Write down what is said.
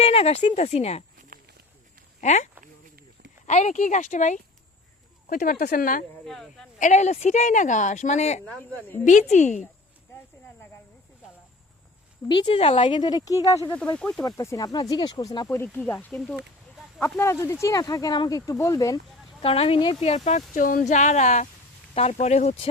না গাছ চিনতাছি না। হ্যাঁ, আর এটা কি গাছটা ভাই কইতে পারতেছেন না? এটা হলো সিটাই না ঘাস, মানে বিচি বিচি জ্বালায়, কিন্তু এটা কি গাছ এটা তো ভাই কইতে পারতেছি না। আপনারা জিজ্ঞেস করছেন আপু এটা কি গাছ, কিন্তু আপনারা যদি চিনা থাকেন আমাকে একটু বলবেন, কারণ আমি নেপিয়ার পাকচন যারা, তারপরে হচ্ছে।